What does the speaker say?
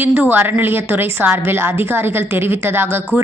இந்து அறநிலையத்துறை சார்பில் அதிகாரிகள் தெரிவித்ததாக.